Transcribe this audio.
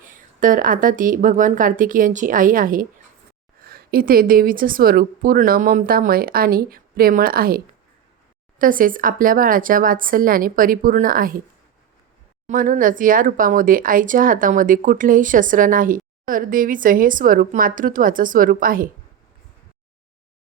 तर आता ती भगवान कार्तिकेयांची आई आहे. इथे देवीचं स्वरूप पूर्ण ममतामय आणि प्रेमळ आहे. तसेच आपल्या बाळाच्या वात्सल्याने परिपूर्ण आहे. म्हणूनच या रूपामध्ये आईच्या हातामध्ये कुठलेही शस्त्र नाही, तर देवीचं हे स्वरूप मातृत्वाचं स्वरूप आहे.